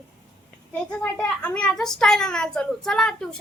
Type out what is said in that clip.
त्याच्यासाठी आम्ही आता स्टाईल आणायला चालू. चला ट्युशन.